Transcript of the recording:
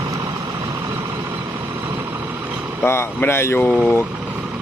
ก็ไม่ได้อยู่